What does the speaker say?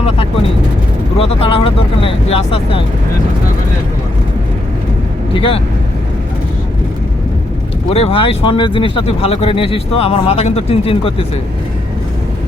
আমরা থাকবো নি, তোর অত তাড়াহুড়ার দরকার নেই, তুই আস্তে আস্তে আয়। ঠিক আছে? ওরে ভাই, স্বর্ণের জিনিসটা তুই ভালো করে নিয়ে আসিস তো, আমার মাথা কিন্তু টিন টিন করতেছে।